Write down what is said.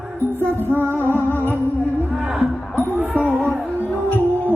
สถาน สอนลู